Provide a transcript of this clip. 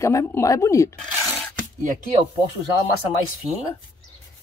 Fica mais bonito. E aqui, ó, eu posso usar uma massa mais fina.